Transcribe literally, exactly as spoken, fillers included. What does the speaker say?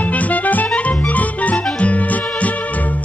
(no speech)